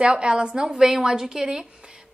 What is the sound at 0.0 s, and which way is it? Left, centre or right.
A woman's voice, centre.